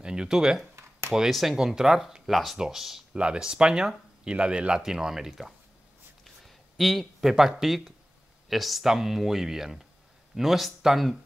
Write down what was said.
En YouTube podéis encontrar las dos, la de España y la de Latinoamérica. Y Peppa Pig está muy bien. No es tan